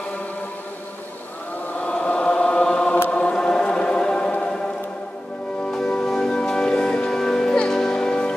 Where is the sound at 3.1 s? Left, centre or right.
Centre.